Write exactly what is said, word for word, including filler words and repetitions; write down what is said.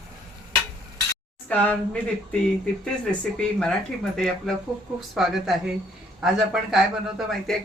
नमस्कार, मी दीप्ती, दीप्तीज रेसिपी मराठीमध्ये आपलं खूप खूप स्वागत आहे. आज आपण काय बनवतो माहिती आहे?